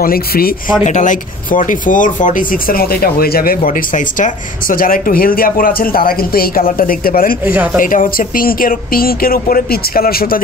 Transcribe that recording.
অনেক ফ্রি, এটা লাইক 44 46 এর মতো এটা হয়ে যাবে বডির সাইজটা। সো যারা একটু হেলদি আপুর আছেন তারা কিন্তু এই কালারটা দেখতে পারেন। এটা হচ্ছে পিঙ্কের উপরে পিচ কালার সুতা।